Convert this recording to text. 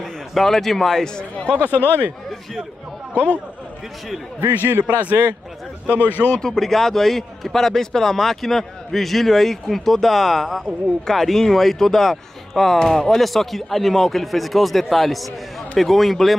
Da hora demais. Qual que é o seu nome? Virgílio. Como? Virgílio. Virgílio, prazer. Tamo junto, obrigado aí. E parabéns pela máquina. Virgílio aí com toda o carinho aí, toda a... Olha só que animal que ele fez aqui, olha os detalhes. Pegou o emblema.